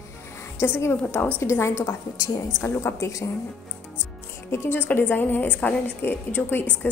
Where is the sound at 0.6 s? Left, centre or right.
Left.